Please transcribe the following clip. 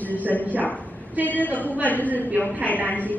生效，所以这个部分就是不用太担心。